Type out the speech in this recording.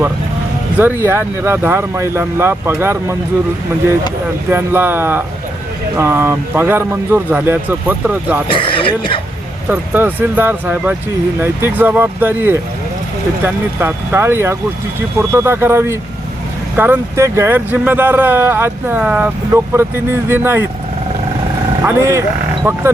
जर या निराधार महिलांना पगार मंजूर, म्हणजे त्यांना पगार मंजूर झाल्याचं पत्र जात असेल, तर तहसीलदार साहेबाची ही नैतिक जबाबदारी आहे की त्यांनी तात्काळ या गोष्टीची पूर्तता करावी, कारण ते गैरजिम्मेदार लोकप्रतिनिधी नाहीत आणि फक्त.